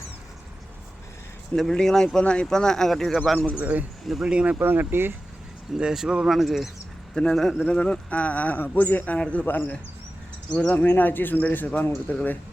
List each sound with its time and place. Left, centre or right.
1.5 s speech: centre
3.5 s speech: right
4.5 s speech: right
5.7 s speech: centre; by 9.1 s left
9.1 s speech: centre
9.5 s speech: left
10.5 s speech: centre
10.8 s speech: left